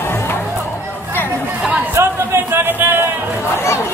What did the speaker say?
ちょっとペース上げて。